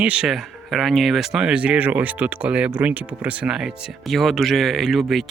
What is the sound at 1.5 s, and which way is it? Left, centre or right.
Speech, right.